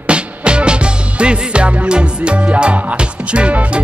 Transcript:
This ya music, yeah, strictly.